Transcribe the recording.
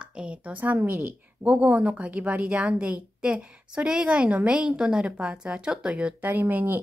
3ミリ5号のかぎ針で編んでいって、それ以外のメインとなるパーツはちょっとゆったりめに。